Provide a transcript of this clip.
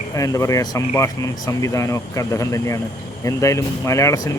എന്താ പറയുക, സംഭാഷണം, സംവിധാനം ഒക്കെ അദ്ദേഹം തന്നെയാണ്. എന്തായാലും മലയാള സിനിമ.